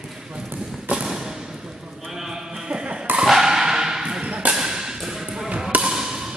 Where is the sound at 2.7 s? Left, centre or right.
Right.